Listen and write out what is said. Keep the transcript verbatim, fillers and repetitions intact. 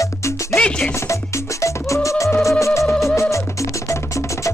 नीचे।